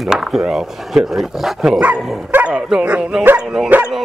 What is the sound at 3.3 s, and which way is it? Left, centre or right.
Speech, centre.